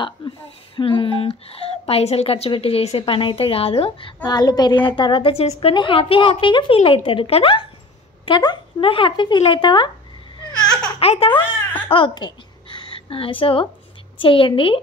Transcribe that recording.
పైసలు ఖర్చు పెట్టి చేసే పని అయితే కాదు. వాళ్ళు పెరిగిన తర్వాత చూసుకొని హ్యాపీ హ్యాపీగా ఫీల్ అవుతారు కదా. కదా నువ్వు హ్యాపీ ఫీల్ అవుతావా? అవుతావా? ఓకే. సో చెయ్యండి.